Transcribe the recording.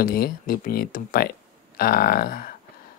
Dia punya tempat.